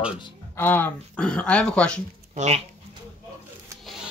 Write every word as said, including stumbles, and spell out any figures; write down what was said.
Cards. Um, I have a question. Huh?